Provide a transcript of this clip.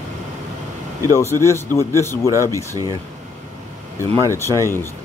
You know, so this is what I be seeing. It might have changed.